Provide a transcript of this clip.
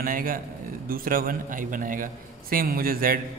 आएगा, दूसरा 1 I1 आएगा। सेम मुझे Z।